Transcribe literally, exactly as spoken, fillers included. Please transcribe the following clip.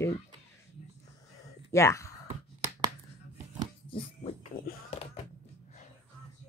Yeah. Just like.